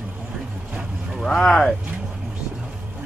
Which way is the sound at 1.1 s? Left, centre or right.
Centre.